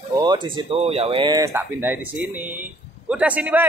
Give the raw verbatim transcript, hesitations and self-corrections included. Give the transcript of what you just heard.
Oh, di situ ya wes, tak pindahin di sini. Udah sini, bae.